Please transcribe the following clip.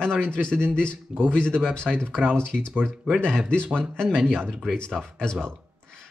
And are interested in this, go visit the website of Kralen Schietsport, where they have this one and many other great stuff as well.